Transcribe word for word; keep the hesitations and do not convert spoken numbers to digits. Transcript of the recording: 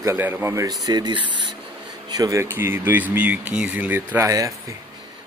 Galera, uma Mercedes, deixa eu ver aqui, dois mil e quinze, letra F.